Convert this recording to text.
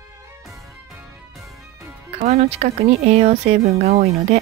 皮の近くに栄養成分が多いので、